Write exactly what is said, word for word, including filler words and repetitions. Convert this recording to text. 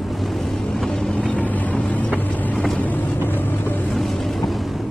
(no speech)